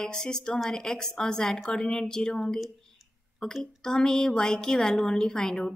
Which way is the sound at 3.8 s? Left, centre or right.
Centre.